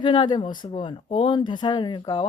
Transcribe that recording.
변화된 모습은 온 데살로니가와